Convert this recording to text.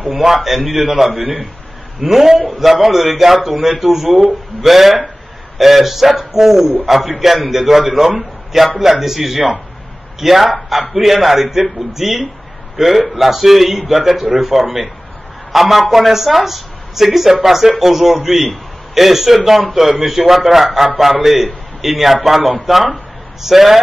Pour moi, est nul de non avenu. Nous avons le regard tourné toujours vers cette Cour africaine des droits de l'homme qui a pris la décision, qui a pris un arrêté pour dire que la CEI doit être réformée. À ma connaissance, ce qui s'est passé aujourd'hui et ce dont M. Ouattara a parlé il n'y a pas longtemps, c'est